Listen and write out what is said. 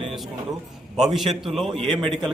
చేసుకుంటూ భవిష్యత్తులో ఏ మెడికల్